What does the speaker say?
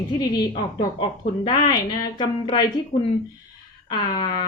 ที่ดีๆ ออกดอกออกผลได้นะกำไรที่คุณ